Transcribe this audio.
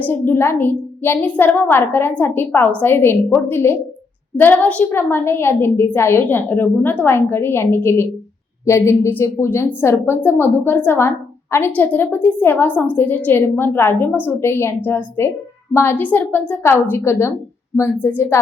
दुलानी यांनी सर्व वारकऱ्यांसाठी पावसाळी रेनकोट दिले. दरवर्षीप्रमाणे या दिंडीचे आयोजन रघुनाथ वायंगडे यांनी केले. या दिंडीचे पूजन सरपंच मधुकर चव्हाण आणि छत्रपती सेवा संस्थेचे चेअरमन राजू मसुटे यांच्या हस्ते माजी सरपंच कावजी कदम, मनसेचे.